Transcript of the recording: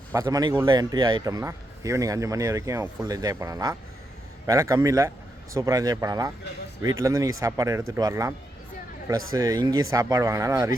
10 மணிக்கு உள்ளே entry ஆகிட்டோம்னா evening 5 மணி வரைக்கும் ஃபுல் என்ஜாய் பண்ணலாம். விலை கம்மியில் சூப்பராக என்ஜாய் பண்ணலாம். வீட்டிலேருந்து நீங்கள் சாப்பாடு எடுத்துகிட்டு வரலாம். ப்ளஸ்ஸு இங்கேயும் சாப்பாடு வாங்கினாலும்.